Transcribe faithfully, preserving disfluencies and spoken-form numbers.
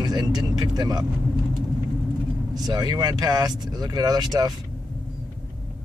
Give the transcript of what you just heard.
And didn't pick them up. So he went past, looking at other stuff.